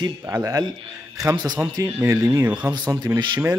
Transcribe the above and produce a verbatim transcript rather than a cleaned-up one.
على الأقل خمسة سنتي من اليمين وخمسة سنتي من الشمال.